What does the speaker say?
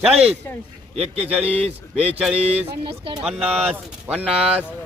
40, 41, 42, 50, 50.